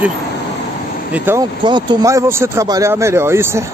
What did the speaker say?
Então, quanto mais você trabalhar, melhor. Isso é.